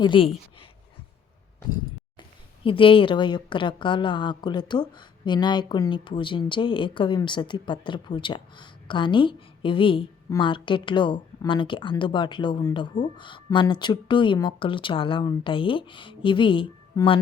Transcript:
ఇదే 21 రకాల ఆకులతో వినాయకుడిని పూజించే ఏకవింశతి పత్ర పూజ. కానీ ఇవి మార్కెట్లో మనకి అందుబాటులో ఉండవు. మన చుట్టూ ఈ మొక్కలు చాలా ఉంటాయి. ఇవి మన.